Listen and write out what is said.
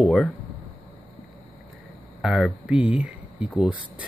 Or RB equals